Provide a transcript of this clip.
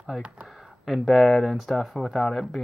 like in bed and stuff without it